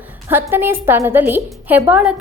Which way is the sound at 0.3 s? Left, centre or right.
Centre.